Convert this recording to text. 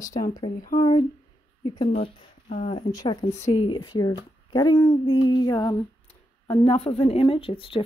Down pretty hard. You can look and check and see if you're getting the enough of an image. It's